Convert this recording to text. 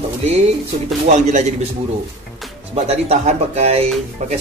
Tak boleh, so kita buang je lah jadi berseburuk. Sebab tadi tahan pakai.